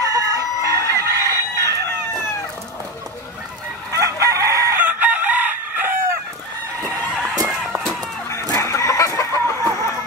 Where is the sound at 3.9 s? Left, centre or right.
Right.